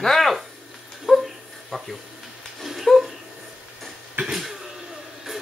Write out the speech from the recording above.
No! Boop. Fuck you. Boop.